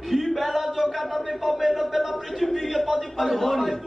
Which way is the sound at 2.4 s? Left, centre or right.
Centre.